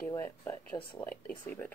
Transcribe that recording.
Do it, but just lightly sweep it.